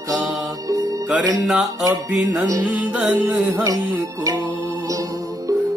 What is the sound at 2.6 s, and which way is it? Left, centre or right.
Music, centre.